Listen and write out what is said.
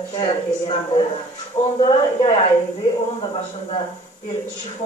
Bəli, İstanbulda. Onda yay ayı idi, onun da başında bir şifon.